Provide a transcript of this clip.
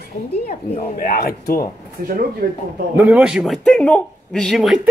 Ce qu'on me dit après. Non mais arrête-toi. C'est Jeannot qui va être content. Non mais moi j'aimerais tellement. Mais j'aimerais.